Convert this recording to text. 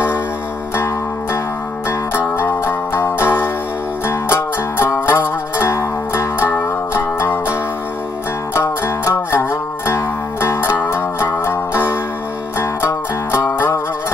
(no speech)